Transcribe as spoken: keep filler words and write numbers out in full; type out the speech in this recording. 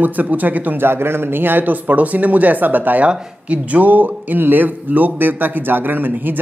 मुझसे पूछा कि तुम जागरण में नहीं आए, तो उस पड़ोसी ने मुझे ऐसा बताया कि जो इन लोक देवता की जागरण में नहीं।